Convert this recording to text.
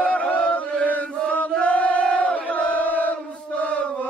حاضرين صلوا على المصطفى.